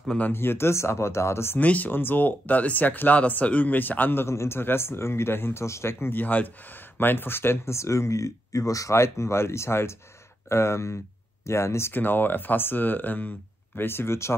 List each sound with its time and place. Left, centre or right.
0.3 s speech: left
1.6 s speech: left
1.9 s speech: left
4.3 s speech: left
6.2 s speech: left
11.9 s speech: left
13.7 s speech: left